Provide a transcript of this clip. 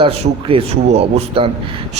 আর শুক্রের শুভ অবস্থান।